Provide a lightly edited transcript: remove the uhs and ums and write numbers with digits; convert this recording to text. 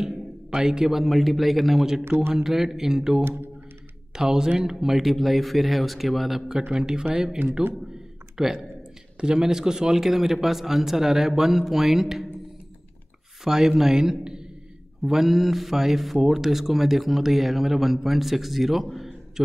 पाई के बाद मल्टीप्लाई करना है मुझे 200 इंटू 1000 मल्टीप्लाई फिर है उसके बाद आपका 25 इंटू 12। तो जब मैंने इसको सॉल्व किया तो मेरे पास आंसर आ रहा है 1.59154। तो इसको मैं देखूंगा तो ये आएगा मेरा 1.60 जो।